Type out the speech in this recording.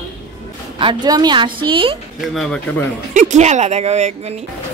আর্য আমি আসি, খেলা দেখাবো এক্ষুনি।